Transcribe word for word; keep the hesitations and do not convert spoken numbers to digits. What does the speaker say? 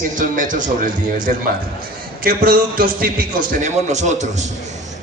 Metros sobre el nivel del mar. ¿Qué productos típicos tenemos nosotros?